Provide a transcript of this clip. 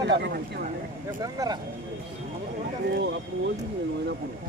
అప్పుడు పోసింది నేను పోయినప్పుడు.